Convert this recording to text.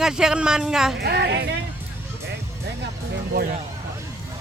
ค่ะเชียร์กันมันค่ะ